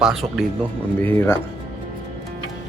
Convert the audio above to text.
Pasok dito, mambihira.